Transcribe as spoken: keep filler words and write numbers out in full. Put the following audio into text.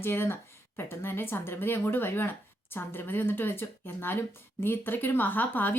ചെയ്തെന്ന്. പെട്ടെന്ന് തന്നെ ചന്ദ്രമതി അങ്ങോട്ട് വരുവാണ്. ചന്ദ്രമതി വന്നിട്ട് വെച്ചു, എന്നാലും നീ ഇത്രയ്ക്കൊരു മഹാപാപി.